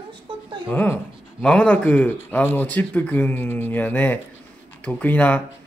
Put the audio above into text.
楽しかったよ。うん。まもなく、チップ君にはね、得意な。